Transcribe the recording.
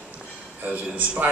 Has inspired.